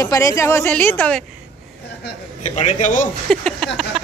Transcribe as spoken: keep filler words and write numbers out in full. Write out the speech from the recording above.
¿Se parece a Joselito, ve? ¿Se parece a vos?